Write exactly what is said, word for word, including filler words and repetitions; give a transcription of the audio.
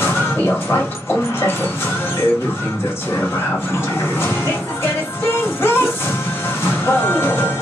We are right on schedule. Everything that's ever happened to you. This is gonna sting, bitch!